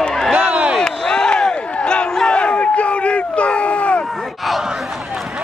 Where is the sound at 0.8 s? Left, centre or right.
Centre.